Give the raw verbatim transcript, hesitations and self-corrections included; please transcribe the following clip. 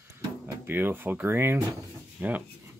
That beautiful green. Yep.